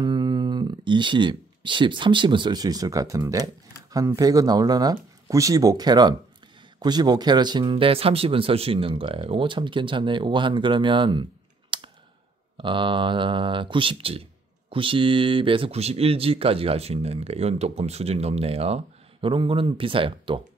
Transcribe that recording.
20, 10, 30은 쓸 수 있을 것 같은데 한 100은 나올라나? 95캐럿. 95캐럿인데 30은 쓸 수 있는 거예요. 요거 참 괜찮네. 요거 한 그러면 90G, 90에서 91G까지 갈 수 있는 거. 이건 조금 수준이 높네요. 요런 거는 비싸요. 또.